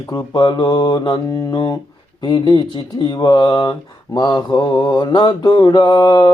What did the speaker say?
కృపలో నన్ను పిలిచితివా మహోన్నతుడా.